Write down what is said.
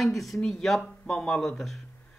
Hangisini yapmamalıdır?